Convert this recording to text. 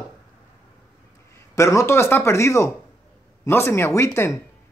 Pero no todo está perdido. No se me agüiten.